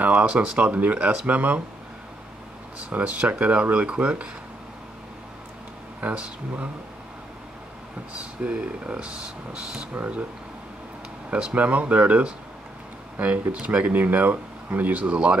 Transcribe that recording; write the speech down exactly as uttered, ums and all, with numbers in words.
Now I also installed the new S Memo. So let's check that out really quick. S Memo. Let's see, S, S, where is it? S Memo, there it is. And you could just make a new note. I'm gonna use this a lot.